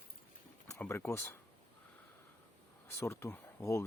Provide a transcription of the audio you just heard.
Абрикос сорту Golden.